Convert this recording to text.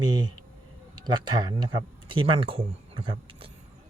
มี หลักฐานนะครับที่มั่นคงนะครับ